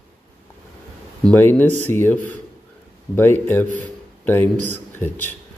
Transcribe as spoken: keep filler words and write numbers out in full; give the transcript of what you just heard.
Minus C F by F times H.